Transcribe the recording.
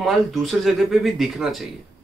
माल दूसरे जगह पे भी दिखना चाहिए।